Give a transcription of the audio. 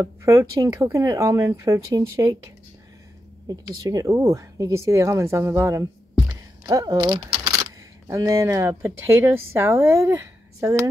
Protein coconut almond protein shake. You can just drink it. Ooh, you can see the almonds on the bottom. Uh-oh. And then a potato salad, Southern.